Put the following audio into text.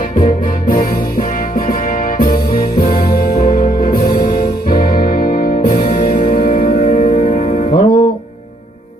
바로.